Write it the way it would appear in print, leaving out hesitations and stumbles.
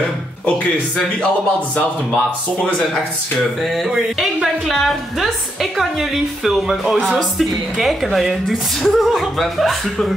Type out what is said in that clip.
Oké, ze zijn niet allemaal dezelfde maat. Sommige zijn echt schuin. Oei. Ik ben klaar, dus ik kan jullie filmen. Oh, zo stiekem kijken dat jij doet. Ik ben super.